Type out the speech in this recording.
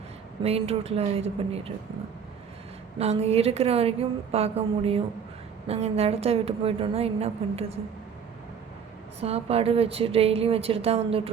Main ரோட்டில் இது பண்ணிகிட்ருக்குங்க. நாங்கள் இருக்கிற வரைக்கும் பார்க்க முடியும். நாங்கள் இந்த இடத்த விட்டு போயிட்டோன்னா என்ன பண்ணுறது? சாப்பாடு வச்சு டெய்லியும் வச்சுட்டு தான் வந்துகிட்ருக்கோம்.